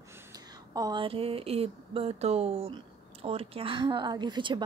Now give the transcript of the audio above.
और इब तो और क्या, आगे पीछे।